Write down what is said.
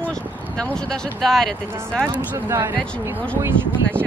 Нам уже даже дарят эти саженцы, но мы опять же не можем ничего начать.